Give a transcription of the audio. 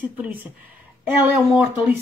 de província. Ela é uma hortaliça.